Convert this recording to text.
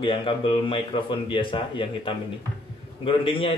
Yang kabel mikrofon biasa yang hitam ini. Groundingnya.